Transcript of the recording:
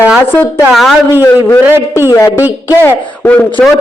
அசுத்த ஆவியை விரட்டி அடிக்க உன்.